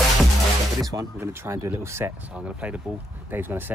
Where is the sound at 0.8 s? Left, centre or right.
Centre.